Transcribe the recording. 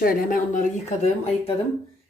Şöyle hemen onları yıkadım, ayıkladım.